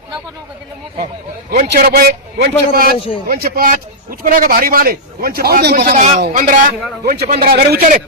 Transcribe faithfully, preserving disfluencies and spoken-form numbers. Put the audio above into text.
दोनशे रुपये, दोनशे पाच, दोनशे पाच. उचकू नका, भारी माल आहे. दोनशे पाच, दोनशे दहा, पंधरा, दोनशे पंधरा. अरे उचले.